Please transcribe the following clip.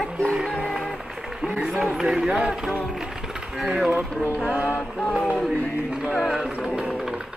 Mi sono svegliato e ho trovato l'invasor.